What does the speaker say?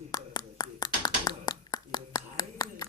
있다는 것이 정말 이거 다 있는.